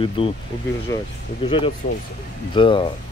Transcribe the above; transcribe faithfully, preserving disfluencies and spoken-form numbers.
Виду. Убежать. Убежать от солнца. Да.